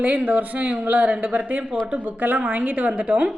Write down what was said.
இந்த வருஷம் இவங்கள ரெண்டு பேர்த்தையும் போட்டு புக்கெல்லாம் வாங்கிட்டு வந்துட்டோம்.